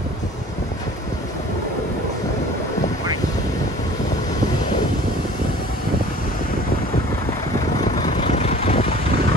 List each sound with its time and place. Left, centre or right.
8.0 s vehicle: left